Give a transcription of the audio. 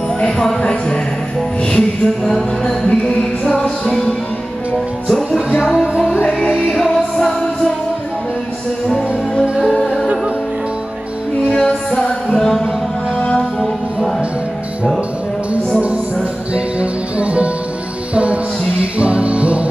哎，开起来。现在难以抽身，总没有放弃过心中的理想。一刹那风快，若有丧失的感觉，不知不觉。